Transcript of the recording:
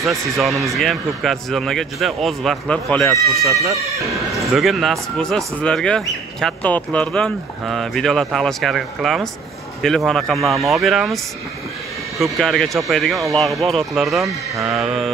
Sezonimizga ham ko'pkari sezonlarga juda oz vaqtlar qolyapti, fursatlar. Bugun nasib bo'lsa sizlarga katta otlardan videolar tayyorlashga harakat qilamiz. Telefon raqamlarini olib beramiz. Ko'pkariga chopadigan ulog'i bor otlardan.